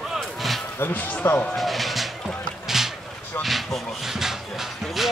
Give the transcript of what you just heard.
No już wstała. Czy on mi pomoże?